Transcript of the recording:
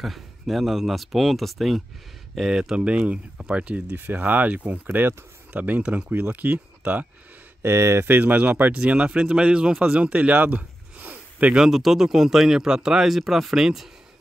Né, nas pontas tem também a parte de ferragem, concreto, tá bem tranquilo aqui, tá? Fez mais uma partezinha na frente, mas eles vão fazer um telhado pegando todo o container para trás e para frente.